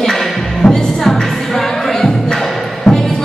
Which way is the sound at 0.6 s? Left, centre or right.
Centre.